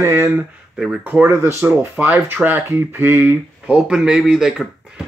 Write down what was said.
In, they recorded this little 5-track EP, hoping maybe they could